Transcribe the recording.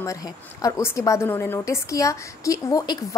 हैं। और उसके बाद उन्होंने नोटिस किया कि वो एक।